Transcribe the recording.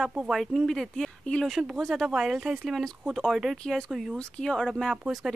आपको वाइटनिंग भी देती है। ये लोशन बहुत ज़्यादा वायरल था, इसलिए मैंने इसको खुद ऑर्डर किया, इसको यूज़ किया और अब मैं आपको इसका।